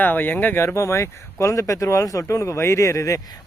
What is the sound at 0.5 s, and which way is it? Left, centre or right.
Speech, left.